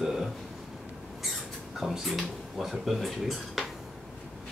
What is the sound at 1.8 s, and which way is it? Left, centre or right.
Speech, centre.